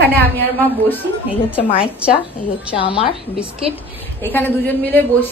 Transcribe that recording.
এখানে আমি আর মা বসি, এই হচ্ছে মায়ের চা, এই হচ্ছে আমার বিস্কিট। এখানে দুজন মিলে বসি।